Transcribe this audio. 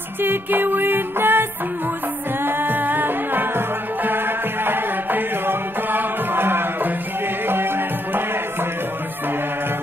اشتكي والناس مش سامعة.